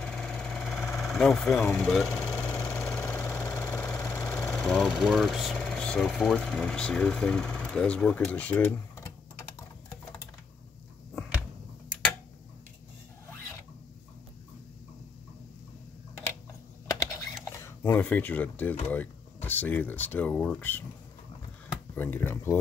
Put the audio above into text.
No film, but bulb works, so forth. You want to see everything does work as it should. One of the features I did like to see that still works, if I can get it unplugged.